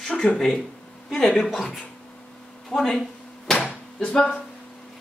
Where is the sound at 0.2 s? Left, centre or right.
Centre.